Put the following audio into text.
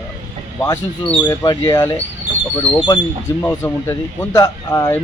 Washrooms ఏర్పాటు చేయాలి. ఒకటి ఓపెన్ జిమ్ అవసరం ఉంటుంది. కొంత.